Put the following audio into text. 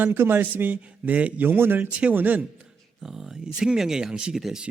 그 말씀이 내 영혼을 채우는 생명의 양식이 될 수.